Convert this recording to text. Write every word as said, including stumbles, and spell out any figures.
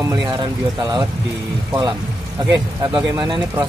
Pemeliharaan biota laut di kolam. Oke, bagaimana nih proses?